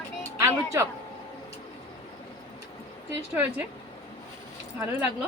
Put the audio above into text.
আলুর chop test হয়েছে, ভালোই লাগলো।